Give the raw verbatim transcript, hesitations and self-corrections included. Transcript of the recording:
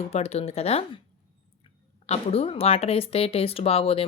పడుతుంది కదా, అప్పుడు వాటర్ వేస్తే టేస్ట్ బాగోదేమో.